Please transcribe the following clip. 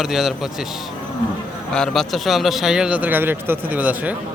2025। আর বাচ্চা সহ আমরা শাহিওয়াল জাতের গাভীর একটু তথ্য দিব দর্শক।